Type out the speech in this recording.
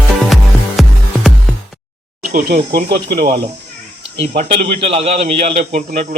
కొనుక్కొచ్చుకునే వాళ్ళం. ఈ బట్టలు బిట్టలు అగాధం ఇయ్యాలి రేపు కొంటున్నట్టు.